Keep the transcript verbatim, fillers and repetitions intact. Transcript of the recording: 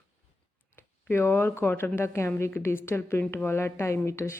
Pure cotton دا cambric digital print والا ڈھائی metre.